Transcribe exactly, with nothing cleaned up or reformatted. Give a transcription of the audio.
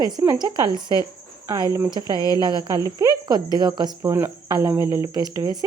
వేసి మంచిగా కలిసే ఆయిల్ మంచిగా ఫ్రై అయ్యేలాగా కలిపి కొద్దిగా ఒక స్పూన్ అల్లం వెల్లుల్లి పేస్ట్ వేసి.